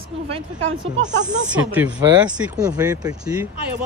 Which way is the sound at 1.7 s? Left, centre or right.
Centre.